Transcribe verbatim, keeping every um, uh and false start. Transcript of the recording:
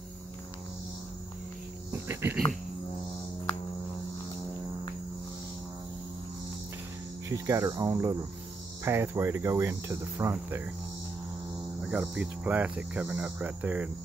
She's got her own little pathway to go into the front there. I got a piece of plastic covering up right there, and